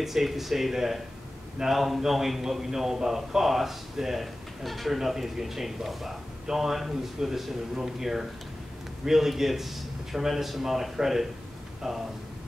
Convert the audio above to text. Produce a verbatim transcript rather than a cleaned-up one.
It's safe to say that now knowing what we know about costs, that I'm sure nothing is gonna change about Bob. Dawn, who's with us in the room here, really gets a tremendous amount of credit um,